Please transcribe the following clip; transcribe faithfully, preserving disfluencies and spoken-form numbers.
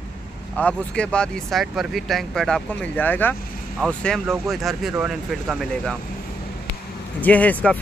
अब उसके बाद इस साइड पर भी टैंक पैड आपको मिल जाएगा और सेम लोगो इधर भी रॉयल एनफील्ड का मिलेगा। ये है इसका।